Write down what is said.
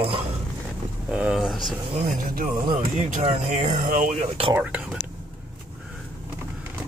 So let me just do a little U-turn here. Oh, we got a car coming.